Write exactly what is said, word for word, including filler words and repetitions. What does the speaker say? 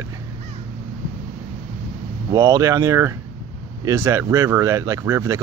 Wall down there is that river, that like river that goes.